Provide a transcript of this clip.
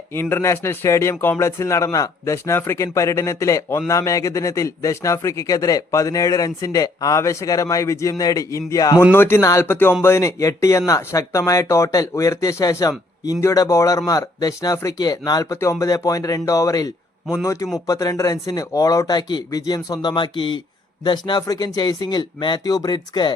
International stadium കോംപ്ലക്സിൽ നടന്ന ദക്ഷിണാഫ്രിക്കൻ പര്യടനത്തിലെ ഒന്നാം ഏകദിനത്തിൽ ദക്ഷിണാഫ്രിക്കയ്ക്കെതിരെ 17 റൺസിന്റെ ആവേശകരമായ വിജയം നേടി ഇന്ത്യ. 349-ന് 8 എന്ന ശക്തമായ ടോട്ടൽ ഉയർത്തിയ ശേഷം ഇന്ത്യയുടെ ബൗളർമാർ ദക്ഷിണാഫ്രിക്കയെ 49.2 ഓവറിൽ 332 റൺസിന് ഓൾ ഔട്ടാക്കി വിജയം സ്വന്തമാക്കി. ദക്ഷിണാഫ്രിക്കൻ ചേസിംഗിൽ മാത്യു ബ്രിറ്റ്സ്കെ.